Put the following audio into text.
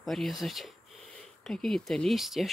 Порезать. Какие-то листья.